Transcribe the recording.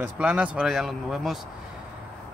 Planas, ahora ya los movemos.